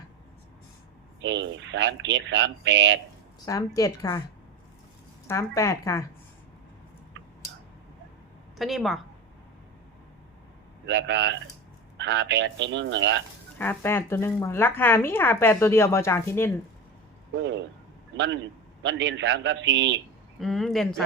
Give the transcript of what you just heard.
เออ 37 38 37 ค่ะ 38 ค่ะ เท่านี้บ่ แล้วก็ 58 ตัวหนึ่งนั่นละ 58 ตัวหนึ่งบ่ หลักห้ามี 58 ตัวเดียวบ่จ้าที่เน้น เออ มันเด่น 3 กับ 4 เด่น